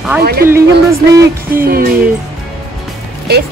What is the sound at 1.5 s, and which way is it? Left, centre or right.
Speech, right.